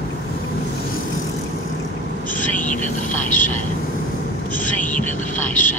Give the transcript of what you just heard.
Saída de faixa. Saída de faixa.